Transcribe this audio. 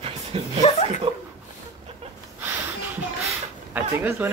Person in my school. I think it was one.